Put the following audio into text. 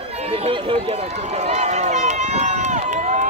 He'll get up, he'll get up.